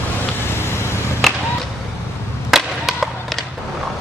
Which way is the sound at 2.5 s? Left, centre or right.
Centre.